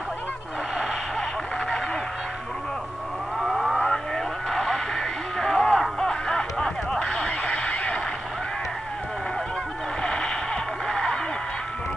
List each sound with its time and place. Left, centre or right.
3.4 s civil defense siren: centre
3.8 s a sound: centre; by 8.0 s left
10.0 s radio: centre